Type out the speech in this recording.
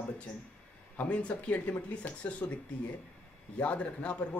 बच्चन, हमें इन सब की अल्टीमेटली सक्सेस तो दिखती है, याद रखना, पर वो।